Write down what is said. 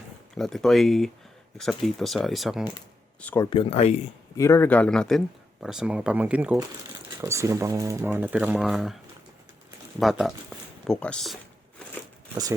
Lahat ito ay except dito sa isang scorpion ay ireregalo natin para sa mga pamangkin ko, kung sino bang mga natirang mga bata bukas. Kasi